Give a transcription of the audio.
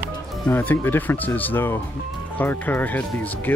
Now, I think the difference is, though, our car had these